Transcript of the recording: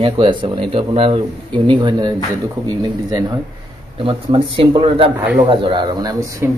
ধুনীয়াকৈ আছে। মানে এইটো আপোনাৰ ইউনিক হয়, ডিজাইনটো খুব ইউনিক ডিজাইন হয়। মানে চিম্পলৰ এটা ভাল লগা যোৰা আৰু মানে আমি।